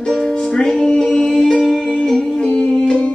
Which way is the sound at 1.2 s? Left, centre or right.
Centre.